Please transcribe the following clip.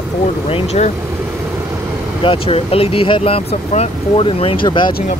Ford Ranger. Got your LED headlamps up front, Ford and Ranger badging up.